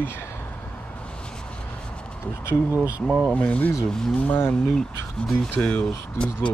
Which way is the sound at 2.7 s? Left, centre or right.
Right.